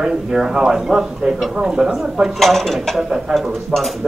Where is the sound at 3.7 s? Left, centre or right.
Centre.